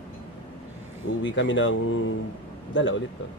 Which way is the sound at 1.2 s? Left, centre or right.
Left.